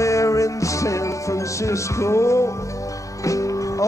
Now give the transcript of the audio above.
In San Francisco.